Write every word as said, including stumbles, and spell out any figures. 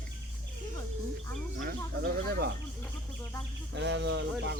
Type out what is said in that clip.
কি কই? আমি। হ্যাঁ, যাবা।